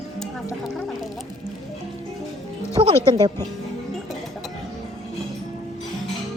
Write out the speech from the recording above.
아, 진짜 간 하나도 안 보이는데? 소금 있던데 옆에. 있어.